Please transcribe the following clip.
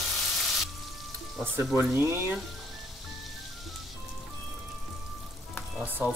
A cebolinha. A